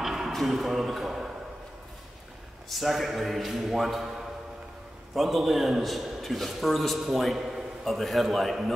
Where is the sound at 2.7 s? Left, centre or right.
Centre.